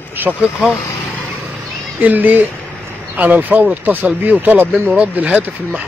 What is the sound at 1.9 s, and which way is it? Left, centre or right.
Speech, right.